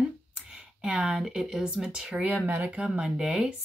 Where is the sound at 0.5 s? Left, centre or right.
Centre.